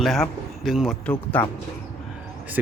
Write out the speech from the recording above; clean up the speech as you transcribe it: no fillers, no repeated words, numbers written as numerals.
เลยครับ ดึงหมดทุกตับ